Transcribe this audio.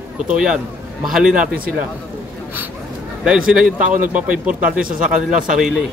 Totoo yan. Mahalin natin sila. Dahil sila yung tao nagpapaimportante sa kanilang sarili.